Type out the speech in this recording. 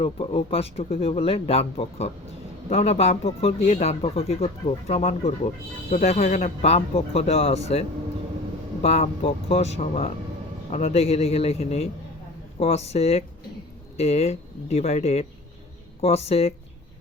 ওপাশটুকুকে বলে ডান পক্ষ। তো আমরা বাম পক্ষ দিয়ে ডান পক্ষ কী করবো? প্রমাণ করব। তো দেখো, এখানে বাম পক্ষ দেওয়া আছে। বাম পক্ষ সমান, আমরা দেখে দেখে লিখে নিই, cosec A divided cosec.